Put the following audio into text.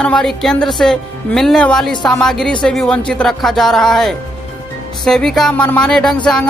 आंगनबाड़ी केंद्र से मिलने वाली सामग्री से भी वंचित रखा जा रहा है। सेविका मनमाने ढंग से।